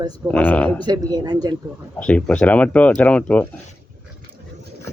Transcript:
Po kasi ibig sabihin, andyan po kami. Sige po, salamat po, salamat po.